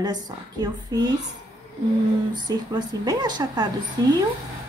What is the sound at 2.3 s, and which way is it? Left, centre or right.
Speech, centre.